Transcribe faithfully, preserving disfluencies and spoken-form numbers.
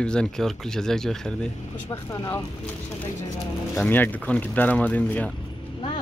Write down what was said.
بزن که کلش از یک جای خریدی؟ خوشبختانه آه، کلش از یک جای برآمد. دم یک دکان که در آمدیم دیگه. نه.